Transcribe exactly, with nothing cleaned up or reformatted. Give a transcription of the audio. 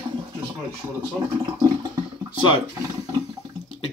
Just make sure that's on. So,